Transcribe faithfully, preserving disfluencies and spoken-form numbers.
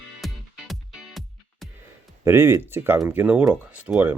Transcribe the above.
Привіт! Цікавинки на урок. Створимо.